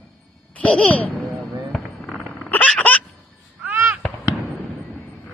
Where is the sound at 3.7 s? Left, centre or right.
Right.